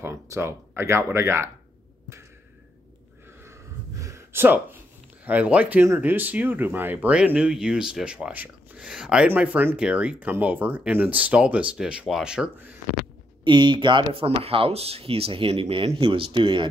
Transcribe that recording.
Phone, so I got what I got. So, I'd like to introduce you to my brand new used dishwasher. I had my friend Gary come over and install this dishwasher. He got it from a house. He's a handyman. He was doing a